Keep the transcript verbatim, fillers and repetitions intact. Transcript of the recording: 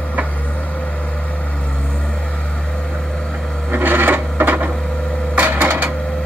(no speech)